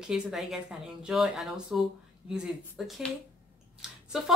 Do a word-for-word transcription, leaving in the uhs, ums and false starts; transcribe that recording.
Okay, so that you guys can enjoy and also use it. Okay, so first.